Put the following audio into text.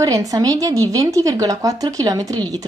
Percorrenza media di 20,4 km litro.